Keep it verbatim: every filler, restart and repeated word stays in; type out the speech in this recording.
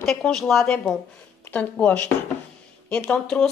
Até congelado é bom, portanto gosto. Então trouxe.